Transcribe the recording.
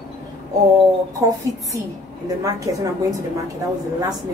or coffee tea in the market when I'm going to the market. That was the last meal.